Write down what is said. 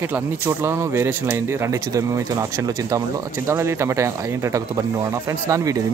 ఇట్లా అన్ని చోట్లను వేరియేషన్ అయింది. రండి చూద్దాం ఏమైతే ఆక్షన్లో చింతామణిలో టమాటా ఏం రేట్ ಆಗುತ್ತೋ ಬನ್ನಿ ನೋಡೋಣ. ಫ್ರೆಂಡ್ಸ್, ನಾನು ವೀಡಿಯೋ.